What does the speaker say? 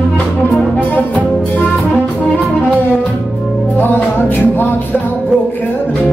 Two hearts now broken.